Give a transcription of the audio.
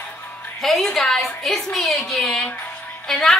Hey you guys, it's me again, and I